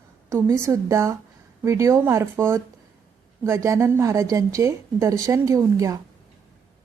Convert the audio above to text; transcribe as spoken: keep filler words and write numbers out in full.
तुम्हीसुद्धा व्हिडिओमार्फत गजानन महाराजांचे दर्शन घेऊन घ्या.